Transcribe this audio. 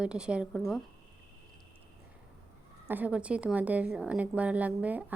ওইটা শেয়ার করব। আশা করছি তোমাদের অনেক ভালো লাগবে।